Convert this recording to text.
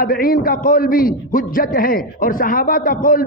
ताबईन का कौल भी हुज्जत है और सहाबा का कौल।